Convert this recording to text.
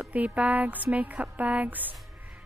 The bags, makeup bags.